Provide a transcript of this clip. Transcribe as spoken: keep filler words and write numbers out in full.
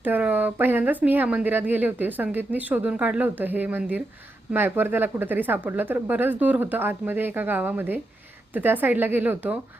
तर अ, पहिल्यांदाच मी ह्या मंदिरात गेले होते. संकेतनी शोधून काढलं होतं हे मंदिर. मॅपवर त्याला कुठेतरी सापडलं, तर बरंच दूर होतं आतमध्ये एका गावामध्ये. तर त्या साईडला गेलो होतो.